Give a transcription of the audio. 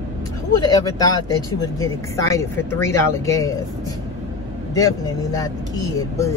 Who would have ever thought that you would get excited for $3 gas? Definitely not the kid, but.